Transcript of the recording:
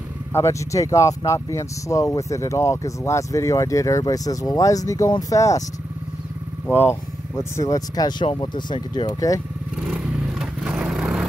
How about you take off not being slow with it at all? Because the last video I did, everybody says, well, why isn't he going fast? Well, let's see. Let's kind of show them what this thing could do, okay?